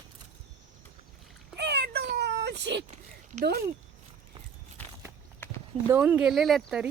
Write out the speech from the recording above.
ए, दोन, शिट. दोन दोन गेलेले आहेत तरी.